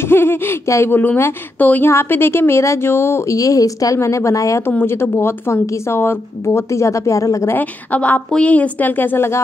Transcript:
क्या ही बोलूँ मैं। तो यहाँ पे देखिए मेरा जो ये हेयर स्टाइल मैंने बनाया तो मुझे तो बहुत फंकी सा और बहुत ही ज़्यादा प्यारा लग रहा है। अब आपको ये हेयर स्टाइल कैसा लगा?